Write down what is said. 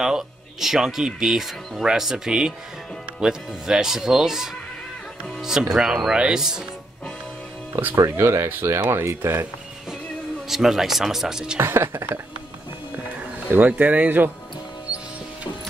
Chunky beef recipe with vegetables, some brown rice. Looks pretty good, actually. I want to eat that. Smells like summer sausage. You like that, Angel?